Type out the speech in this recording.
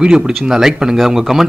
Video பிடிச்சிருந்தா like பண்ணுங்க, உங்க கமெண்ட்.